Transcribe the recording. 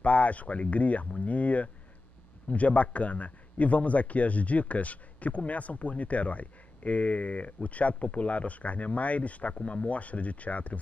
Paz, com alegria, harmonia. Um dia bacana. E vamos aqui às dicas que começam por Niterói. O Teatro Popular Oscar Niemeyer está com uma mostra de teatro.